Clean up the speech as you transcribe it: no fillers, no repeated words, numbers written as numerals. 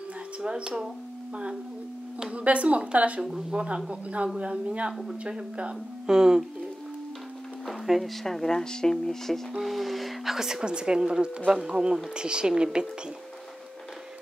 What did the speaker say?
Nta kibazo Mana. Mbese umuntu utarashinga urugo ntabwo yamenya uburyohe bwabwo. Yego. Sha, biranshimishije. Ariko siko nsigaye mbona uba nk'umuntu utishimye, Betty.